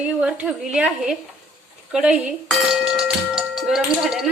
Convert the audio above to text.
वर ठेवलेली आहे. कढई गरम झाल्यानंतर.